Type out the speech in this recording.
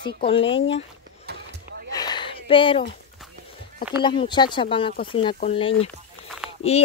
Así con leña, pero aquí las muchachas van a cocinar con leña. Y